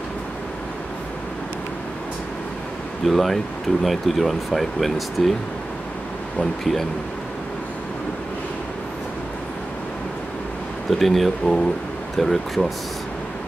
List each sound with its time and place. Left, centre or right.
3.1 s speech: centre
6.6 s speech: centre
10.9 s speech: centre